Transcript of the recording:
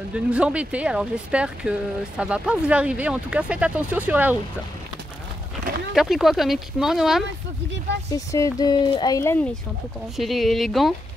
De nous embêter. Alors j'espère que ça va pas vous arriver. En tout cas, faites attention sur la route. T'as pris quoi comme équipement, Noam? Il faut qu'il dépasse. C'est ceux de Island, mais ils sont un peu grands. C'est les gants.